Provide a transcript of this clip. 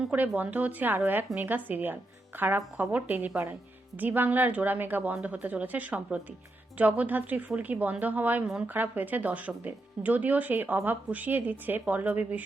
করে বন্ধ হচ্ছে আরও এক মেগা সিরিয়াল। খারাপ খবর টেলিপাড়ায়। জি বাংলার জোড়া মেগা বন্ধ হতে চলেছে সম্প্রতি। জগদ্ধাত্রী ফুলকি বন্ধ হওয়ায় মন খারাপ হয়েছে দর্শকদের। যদিও সেই অভাব পুষিয়ে দিচ্ছে পল্লবী।